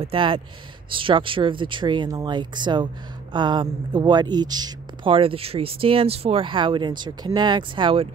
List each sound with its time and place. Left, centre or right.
0.0 s speech: right